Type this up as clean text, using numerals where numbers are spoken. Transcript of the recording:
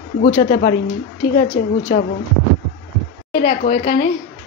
গুছাতে পারিনি, ঠিক আছে, গুছাবো। দেখো এখানে।